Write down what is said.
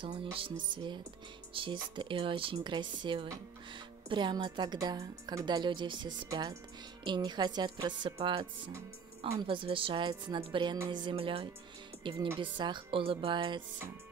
Солнечный свет, чистый и очень красивый. Прямо тогда, когда люди все спят и не хотят просыпаться, он возвышается над бренной землей и в небесах улыбается.